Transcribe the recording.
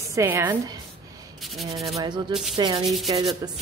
Sand, and I might as well just sand these guys at the